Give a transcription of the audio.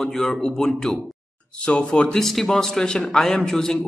On your Ubuntu. So for this demonstration, I am using